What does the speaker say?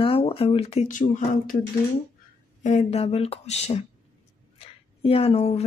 Now I will teach you how to do a double crochet. Yarn over.